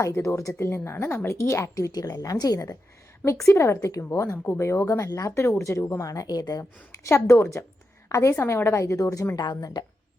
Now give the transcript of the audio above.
വൈദ്യുതോർജ്ജത്തിൽ നിന്നാണ് നമ്മൾ ഈ ആക്ടിവിറ്റികളെല്ലാം ചെയ്യുന്നത്. മിക്സി പ്രവർത്തിക്കുമ്പോൾ നമുക്ക് ഉപയോഗമല്ലാത്തൊരു ഊർജ്ജ രൂപമാണ് ഏത്? ശബ്ദോർജ്ജം. അതേസമയം അവിടെ വൈദ്യുതോർജ്ജം ഉണ്ടാകുന്നുണ്ട്.